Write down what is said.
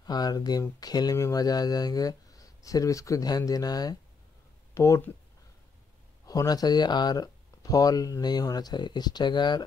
और गेम खेलने में मज़ा आ जाएंगे। सिर्फ इसको ध्यान देना है, पोर्ट होना चाहिए और फॉल नहीं होना चाहिए। स्टैगर।